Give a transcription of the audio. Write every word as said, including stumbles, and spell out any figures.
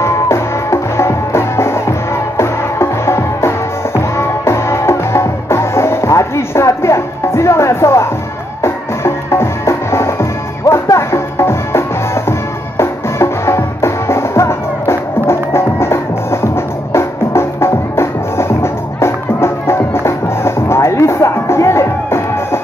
Отличный ответ! Зеленая сова! Вот так! Ха! Алиса, Келли!